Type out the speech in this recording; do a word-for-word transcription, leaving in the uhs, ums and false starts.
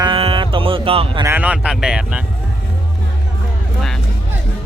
ตัวมือกล้องคณะนอนตากแดดนะ นะ